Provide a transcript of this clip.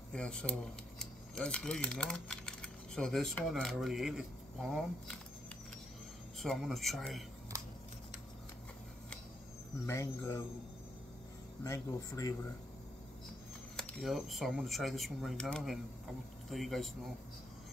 Yeah, so that's good, you know. So this one I already ate it, bomb. So I'm gonna try mango flavor. Yep, so I'm gonna try this one right now and I'm gonna let you guys know.